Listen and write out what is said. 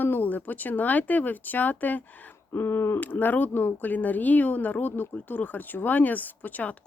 Минуле. Починайте вивчати народну кулінарію, народну культуру харчування спочатку.